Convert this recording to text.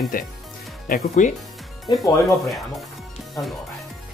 Ecco qui, e poi lo apriamo. Allora.